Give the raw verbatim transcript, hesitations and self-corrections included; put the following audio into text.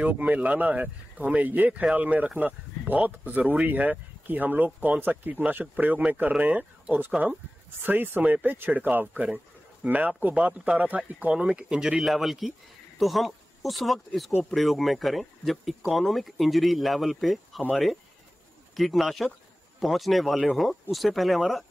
प्रयोग में लाना है तो हमें ये ख्याल में रखना बहुत ज़रूरी है कि हम लोग कौन सा कीटनाशक प्रयोग में कर रहे हैं और उसका हम सही समय पे छिड़काव करें। मैं आपको बात बता रहा था economic injury level की, तो हम उस वक्त इसको प्रयोग में करें जब economic injury level पे हमारे कीटनाशक पहुंचने वाले हों। उससे पहले हमारा।